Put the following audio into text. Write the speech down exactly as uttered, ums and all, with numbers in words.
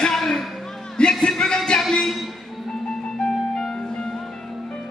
Xaar yegg si bëggal jaam ñi.